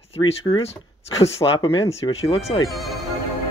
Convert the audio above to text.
Three screws. Let's go slap them in, see what she looks like.